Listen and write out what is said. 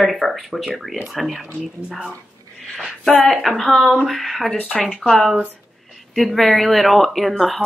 31st, whichever it is, honey, I don't even know. But I'm home. I just changed clothes. Did very little in the